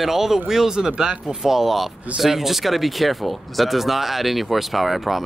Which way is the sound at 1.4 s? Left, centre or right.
Centre.